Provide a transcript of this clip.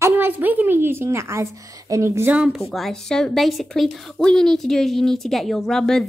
Anyways, we're going to be using that as an example, guys. So basically, all you need to do is you need to get your rubber.